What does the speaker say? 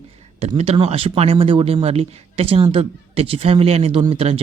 तर मित्रांनो, अशी पाण्यामध्ये उडी मारली. त्याच्यानंतर त्याची फॅमिली आणि दोन मित्रांच्या.